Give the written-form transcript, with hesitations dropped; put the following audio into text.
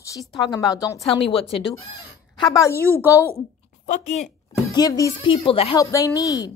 She's talking about don't tell me what to do. How about you go fucking give these people the help they need?